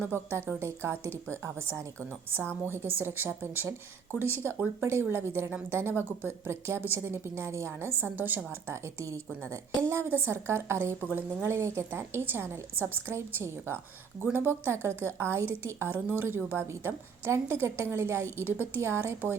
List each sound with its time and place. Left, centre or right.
0.0 s a woman's voice: right
8.6 s a woman's voice: right